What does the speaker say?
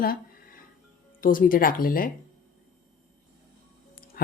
ना, तोच मी इथे टाकलेला आहे.